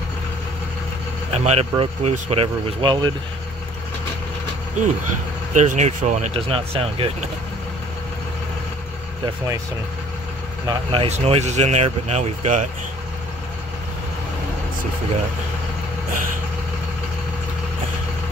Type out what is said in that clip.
I might have broke loose whatever was welded. Ooh, there's neutral and it does not sound good. Definitely some not nice noises in there, but now we've got, let's see if we got,